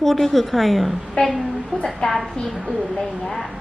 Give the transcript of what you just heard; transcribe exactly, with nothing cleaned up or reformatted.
พูดนี่คือใครอ่ะ เป็นผู้จัดการทีมอื่นอะไรอย่างเงี้ย